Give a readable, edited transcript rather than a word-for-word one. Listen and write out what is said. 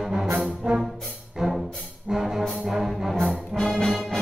(no speech)